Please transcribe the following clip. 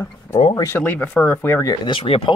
Or we should leave it for if we ever get this reupholstered.